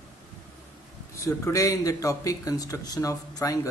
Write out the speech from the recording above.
So today in the topic construction of triangle,